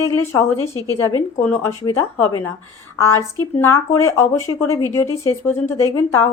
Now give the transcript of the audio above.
দেখলে সহজেই শিখে যাবেন, কোনো অসুবিধা হবে না। আর স্কিপ না করে অবশ্যই করে ভিডিওটি শেষ পর্যন্ত দেখবেন।